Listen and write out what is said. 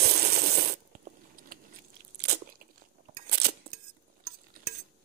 (no speech)